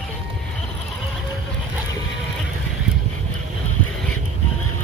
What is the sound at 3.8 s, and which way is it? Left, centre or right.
Vehicle, centre.